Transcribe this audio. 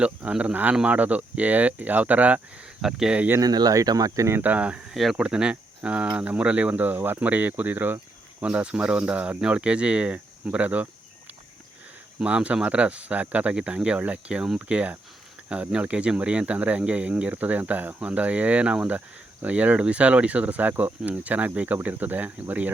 ಅಂದ್ರೆ ನಾನು ಮಾಡೋದು ಯಾವ ಥರ, ಅದಕ್ಕೆ ಏನೇನೆಲ್ಲ ಐಟಮ್ ಹಾಕ್ತೀನಿ ಅಂತ ಹೇಳ್ಕೊಡ್ತೀನಿ. ನಮ್ಮೂರಲ್ಲಿ ಒಂದು ವಾತ್ಮರಿ ಕೂದಿದ್ರು, ಒಂದು ಸುಮಾರು ಒಂದು 17 ಕೆಜಿ ಬರೋದು. ಮಾಂಸ ಮಾತ್ರ ಸಖತ್ತಾಗಿತ್ತು. ಹಂಗೆ ಒಳ್ಳೆ ಕೆಂಪಿಗೆ 17 ಕೆಜಿ ಮರಿ ಅಂತಂದರೆ ಹಂಗೆ ಹೆಂಗಿರ್ತದೆ ಅಂತ. ಒಂದು ಏನೋ ಒಂದು ಎರಡು ವಿಸಾಲು ಹೊಡಿಸಿದ್ರೆ ಸಾಕು, ಚೆನ್ನಾಗಿ ಬೇಯ್ಕೊಬಿಟ್ಟಿರ್ತದೆ. ಬರೀ.